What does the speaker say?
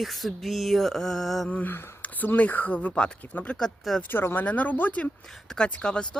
Собі сумних випадків. Наприклад, вчора в мене на роботі така цікава ситуація.